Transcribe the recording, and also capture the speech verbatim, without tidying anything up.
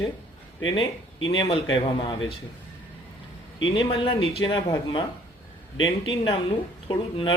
તેને ઇનેમલ કહેવામાં આવે છે. ઇનેમલના નીચેના ભાગમાં ડેન્ટિન નામનું થોડું.